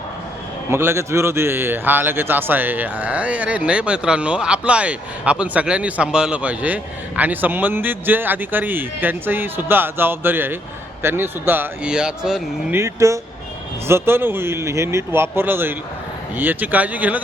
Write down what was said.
मग लगेच विरोधी आहे, हा लगेच असा आहे. अरे नाही मित्रांनो, आपला आहे, आपण सगळ्यांनी सांभाळलं पाहिजे. आणि संबंधित जे अधिकारी त्यांचंही सुद्धा जबाबदारी आहे, त्यांनी सुद्धा याचं नीट जतन होईल, हे नीट वापरलं जाईल याची काळजी घेणं.